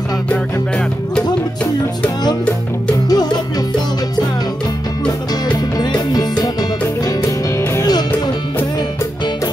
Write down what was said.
An American band. We're coming to your town. We'll help you fall it down. We're an American band, you son of a bitch. We're an American band.